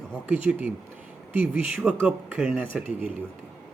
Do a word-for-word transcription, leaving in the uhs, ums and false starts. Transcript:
हॉकीची team ती विश्वकप खेळण्यासाठी गेली होती.